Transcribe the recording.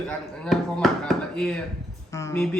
กันอันนั้นของมันก็ละเอียด มี